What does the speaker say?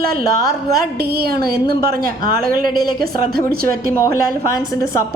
ആറാടുകയാണ് എന്നും പറഞ്ഞ് ആളുകളുടെ ഇടയിലേക്ക് ശ്രദ്ധ പിടിച്ചു പറ്റി മോഹൻലാൽ ഫാൻസിന്റെ.